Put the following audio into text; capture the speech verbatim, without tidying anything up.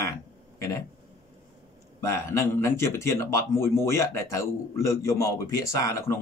នឃើញទេ? បាទ នឹងនឹងជាប្រធានបទមួយមួយដែលត្រូវលើកយកមកពិភាក្សានៅក្នុង។